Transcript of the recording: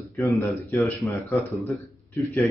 Gönderdik, yarışmaya katıldık. Türkiye.